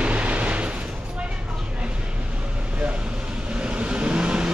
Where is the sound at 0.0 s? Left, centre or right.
Right.